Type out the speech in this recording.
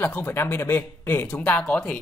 Là 0,5 BNB để chúng ta có thể.